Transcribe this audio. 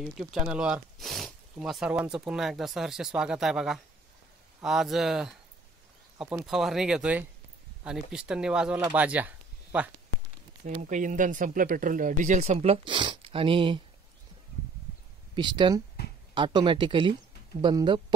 YouTube चॅनलवर तुम्हा सर्वांचं पुन्हा एकदा सहर्ष स्वागत आहे. बघा, आज आपण फवारणी घेतोय आणि पिस्टनने वाजवला बाजा. पा, नेमकं इंधन संपलं, पेट्रोल डिझेल संपलं आणि पिस्टन ऑटोमॅटिकली बंद.